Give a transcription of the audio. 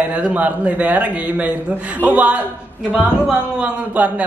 അത് മറന്ന് വേറെ ഗെയിമായിരുന്നു. അപ്പൊ വാങ്ങു വാങ്ങു വാങ്ങുന്ന് പറഞ്ഞു.